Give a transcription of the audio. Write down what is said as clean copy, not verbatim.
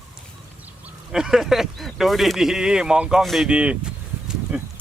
ดูดีๆ มองกล้องดีๆ